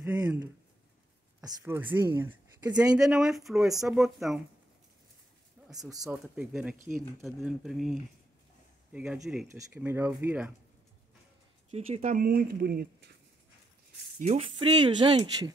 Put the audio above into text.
Vendo as florzinhas? Quer dizer, ainda não é flor, é só botão. Nossa, o sol tá pegando aqui, não tá dando pra mim pegar direito. Acho que é melhor eu virar. Gente, ele tá muito bonito. E o frio, gente.